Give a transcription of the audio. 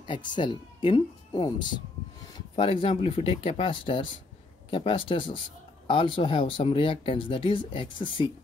XL in ohms. For example, if you take capacitors, capacitors also have some reactance, that is XC.